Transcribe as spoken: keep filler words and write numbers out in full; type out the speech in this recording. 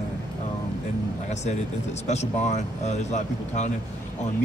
Um, and like I said, it, it's a special bond. Uh, there's a lot of people counting on me.